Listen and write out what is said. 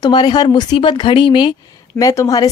तुम्हारे हर मुसीबत घड़ी में मैं तुम्हारे।